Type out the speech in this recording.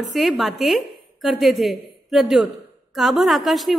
से बातें करते थे। प्रद्योत, काबर આકાશની.